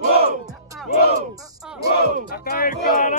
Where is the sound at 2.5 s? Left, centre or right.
Left.